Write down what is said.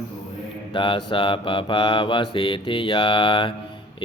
Tassa pabhāvasiddhiyā.